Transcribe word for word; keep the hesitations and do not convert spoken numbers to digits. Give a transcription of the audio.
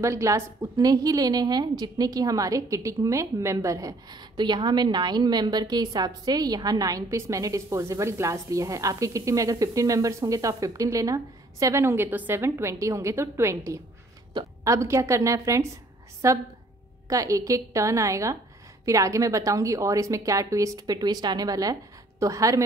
Glass उतने ही लेने हैं जितने कि हमारे किटी में मेंबर है। तो यहाँ मैं नाइन मेंबर के हिसाब से यहाँ नाइन पीस मैंने डिस्पोजेबल ग्लास लिया है। आपके किटी में अगर फिफ्टीन मेंबर्स होंगे तो आप फिफ्टीन लेना, सेवन होंगे तो सेवन, ट्वेंटी होंगे तो ट्वेंटी। तो अब क्या करना है फ्रेंड्स, सब का एक एक टर्न आएगा, फिर आगे मैं बताऊंगी और इसमें क्या ट्विस्ट पे ट्विस्ट आने वाला है। तो हर।